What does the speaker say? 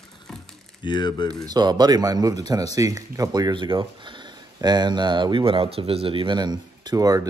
Yeah, baby. So a buddy of mine moved to Tennessee a couple years ago, and we went out to visit even, and to our